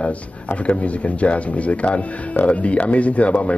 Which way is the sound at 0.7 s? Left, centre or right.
Left.